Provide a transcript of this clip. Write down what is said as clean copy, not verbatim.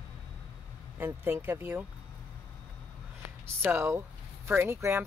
and think of you. So for any